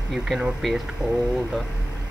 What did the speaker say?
You cannot paste all the.